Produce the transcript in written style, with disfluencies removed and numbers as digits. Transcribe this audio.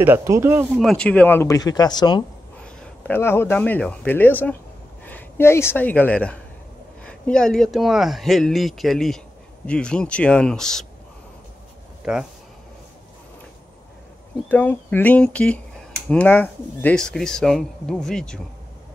Dá tudo, eu mantive uma lubrificação para ela rodar melhor, beleza? E é isso aí, galera. E ali eu tenho uma relíquia ali de 20 anos, tá? Então, link na descrição do vídeo.